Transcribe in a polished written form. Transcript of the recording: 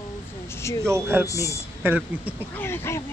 Shoes. Yo, help me. Help me. Kaya, kaya.